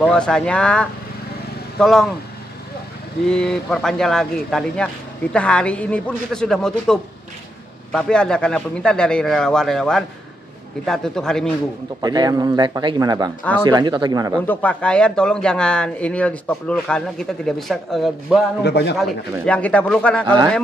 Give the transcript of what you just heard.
Bahwasanya tolong diperpanjang lagi. Tadinya kita hari ini pun kita sudah mau tutup. Tapi ada karena permintaan dari relawan-relawan, kita tutup hari Minggu. Untuk pakaian layak pakai gimana, Bang? Masih lanjut atau gimana, Bang? Untuk pakaian tolong jangan ini di stop dulu karena kita tidak bisa bangun sekali. Banyak. Yang kita perlukan kalau memang.